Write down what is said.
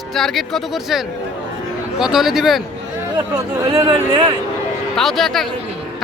Target কত করছেন? কত হলে দিবেন? তাও তো একটা।